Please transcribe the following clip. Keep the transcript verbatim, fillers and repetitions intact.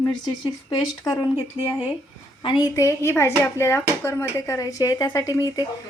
मिरचीची पेस्ट करून घेतली आहे आणि इथे ही भाजी आपल्याला कुकरमध्ये करायची आहे. त्यासाठी मी इथे.